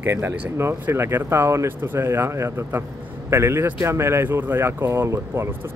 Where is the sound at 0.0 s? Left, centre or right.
Right.